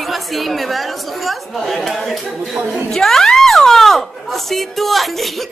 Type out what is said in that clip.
Así me ve a los ojos. ¡Yo! Sí, tú, Angie.